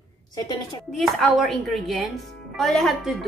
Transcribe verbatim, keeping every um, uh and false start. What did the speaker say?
So, ito na siya. These are our ingredients. All I have to do